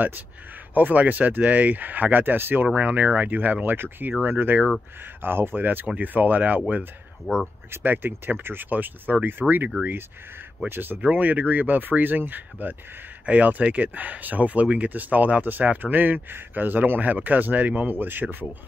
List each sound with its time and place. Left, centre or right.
0.7 s speech: right
2.7 s speech: right
7.7 s speech: right
10.7 s speech: right